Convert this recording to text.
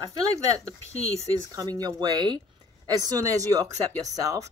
I feel like that the peace is coming your way as soon as you accept yourself.